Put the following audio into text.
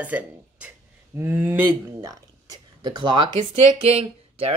Midnight. The clock is ticking.